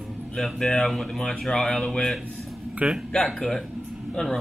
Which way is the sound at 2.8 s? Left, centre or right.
Right.